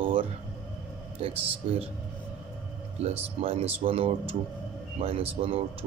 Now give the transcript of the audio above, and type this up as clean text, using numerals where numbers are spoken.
Over x square plus minus 1 over 2 minus 1 over 2.